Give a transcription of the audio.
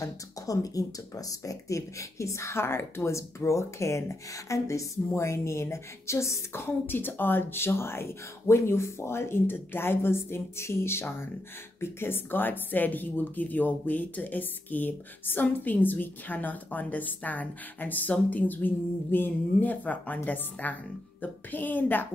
To come into perspective. His heart was broken. And this morning, just count it all joy when you fall into diverse temptation, because God said he will give you a way to escape. Some things we cannot understand, and some things we may never understand. The pain that